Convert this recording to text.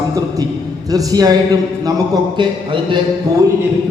സംതൃപ്തി തീർച്ചയായിട്ടും നമുക്കൊക്കെ അതിന്റെ കൂലി ലഭിക്കും.